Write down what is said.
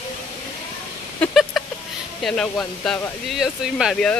Ya no aguantaba. Yo ya estoy mareada.